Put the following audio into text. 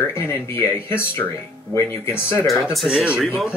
In NBA history, when you consider the position he